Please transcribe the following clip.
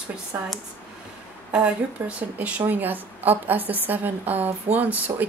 Switch sides. Your person is showing us up as the Seven of Wands, so it